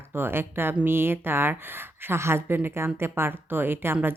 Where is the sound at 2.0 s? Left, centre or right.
Right.